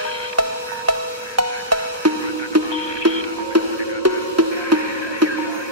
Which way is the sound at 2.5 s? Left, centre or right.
Right.